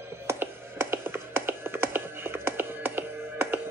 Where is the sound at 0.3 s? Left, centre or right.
Right.